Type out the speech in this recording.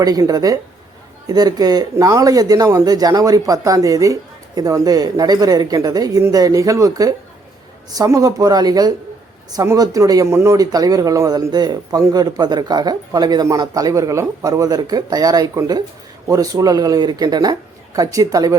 படுகின்றது. இதற்கு நாளைய தினம் ஜனவரி 10ஆம் தேதி இது நடைபெற இருக்கின்றது. இந்த நிகழ்வுக்கு சமூக போராளிகள், சமூகத்தினுடைய முன்னோடி தலைவர்களும் அதில் பங்கெடுப்பதற்காக பலவிதமான தலைவர்களும் வருவதற்கு தயாராகி கொண்டு ஒரு சூழல்களும் இருக்கின்றன. கட்சி தலைவர்.